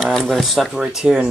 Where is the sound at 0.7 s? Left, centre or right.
Centre.